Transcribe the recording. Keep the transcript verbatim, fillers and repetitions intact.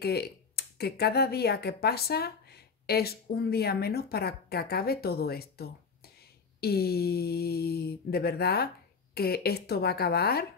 Que, que cada día que pasa es un día menos para que acabe todo esto. Y de verdad que esto va a acabar.